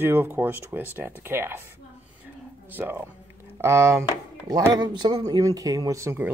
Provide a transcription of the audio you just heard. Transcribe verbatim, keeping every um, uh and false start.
Do, of course, twist at the calf. So, um, a lot of them, some of them even came with some really